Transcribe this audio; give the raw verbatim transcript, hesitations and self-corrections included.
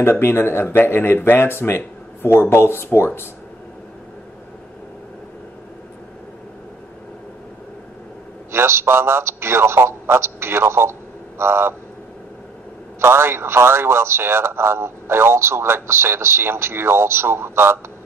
Up being an, an advancement for both sports. Yes, man, that's beautiful. That's beautiful. Uh, very, very well said. And I also like to say the same to you also, that